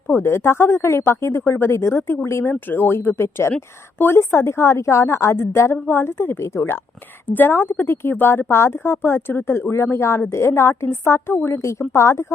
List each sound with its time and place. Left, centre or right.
0.1 s speech: left
2.5 s speech: left
6.4 s speech: left
7.3 s speech: left
11.6 s speech: left